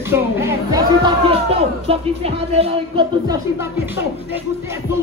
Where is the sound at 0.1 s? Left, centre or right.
Centre.